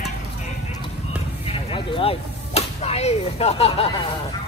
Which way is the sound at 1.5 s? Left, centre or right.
Left.